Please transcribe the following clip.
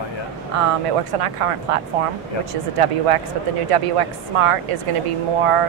It works on our current platform, which is a WX, but the new WX Smart is going to be more